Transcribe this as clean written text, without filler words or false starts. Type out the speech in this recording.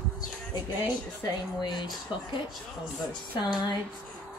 Again, the same with pockets on both sides.